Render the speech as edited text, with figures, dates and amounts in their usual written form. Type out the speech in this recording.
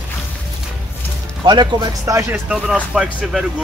Olha como é que está a gestão do nosso Parque Severo.